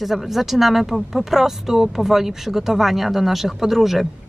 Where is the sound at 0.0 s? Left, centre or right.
Centre.